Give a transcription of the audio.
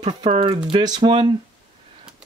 Prefer this one.